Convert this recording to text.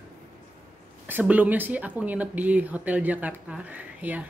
Sebelumnya sih aku nginep di Hotel Jakarta ya.